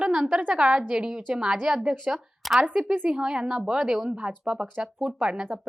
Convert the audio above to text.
नंतरच्या काळात जेडीयूचे माजी अध्यक्ष RCP सिंह यांना बळ देऊन भाजपा पक्षात फूट पाडण्याचा.